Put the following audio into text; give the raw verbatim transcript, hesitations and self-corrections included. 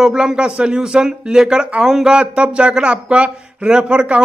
Problem का solution लेकर आऊंगा, तब जाकर आपका रेफर काउंट।